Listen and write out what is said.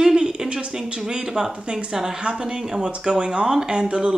Really interesting to read about the things that are happening and what's going on and the little